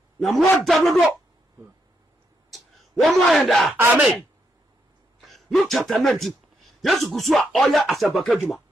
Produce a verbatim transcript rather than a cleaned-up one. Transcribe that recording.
Na moada dodo. Wɔn mo ayɛ daa. Amen. Luke chapter nineteen, Yesu gu so a ɔyɛ asɛmpaka adwuma.